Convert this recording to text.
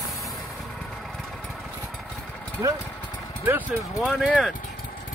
This is 1 inch.